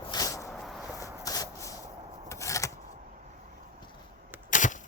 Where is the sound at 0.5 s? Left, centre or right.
Centre.